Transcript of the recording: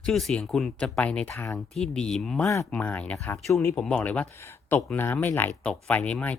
ชื่อเสียงคุณจะไปในทางที่ดีมากมายนะครับ ช่วงนี้ผมบอกเลยว่าตกน้ำไม่ไหลตกไฟไม่ไหม้